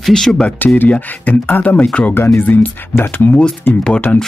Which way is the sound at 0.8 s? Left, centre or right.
Left.